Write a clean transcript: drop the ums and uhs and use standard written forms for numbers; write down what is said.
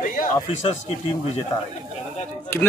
Officers की team विजेता रही। कितने?